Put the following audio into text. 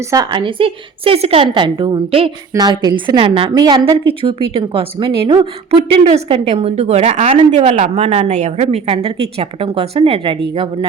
అనేసి శశికాంత్ అంటూ ఉంటే, నాకు తెలుసు నాన్న, మీ అందరికీ చూపించడం కోసమే నేను పుట్టినరోజు కంటే ముందు కూడా ఆనంది వాళ్ళ అమ్మా నాన్న ఎవరో మీకు అందరికీ చెప్పడం కోసం నేను రెడీగా ఉన్నాను.